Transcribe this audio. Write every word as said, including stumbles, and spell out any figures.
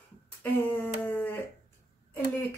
آه اللي.